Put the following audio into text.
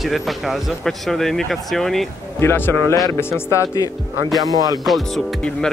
Giretto a caso. Qua ci sono delle indicazioni. Di là c'erano le erbe, siamo stati. Andiamo al Gold Souk, il